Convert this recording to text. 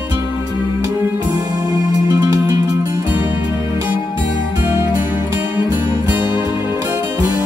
(no speech)